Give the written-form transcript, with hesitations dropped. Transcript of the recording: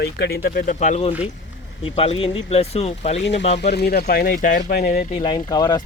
ఇక్కడ ఇంత పెద్ద పలుగు ఉంది, ఈ పలిగింది ప్లస్ పలిగిన బంపర్ మీద పైన ఈ టైర్ పైన ఏదైతే ఈ లైన్ కవర్.